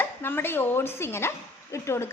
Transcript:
നമ്മുടെ ഈ ഓട്സ് ഇങ്ങനെ ഇട്ട് കൊടുക്കുക.